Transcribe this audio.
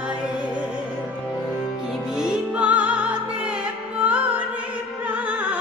কি বিপদে পড়ে।